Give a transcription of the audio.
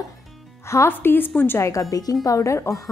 half tea spoon जाएगा baking powder और